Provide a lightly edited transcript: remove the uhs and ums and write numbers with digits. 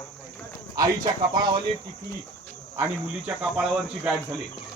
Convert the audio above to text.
आईच्या कपाळावाली टिकली आणि मुलीच्या कपाळावरची गायब झाली.